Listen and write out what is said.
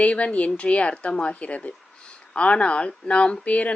இறைவன் என்றே அர்த்தமாகிறது. ஆனால் நாம்.